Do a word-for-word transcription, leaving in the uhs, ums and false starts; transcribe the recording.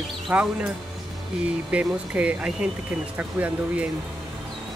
Fauna, y vemos que hay gente que no está cuidando bien.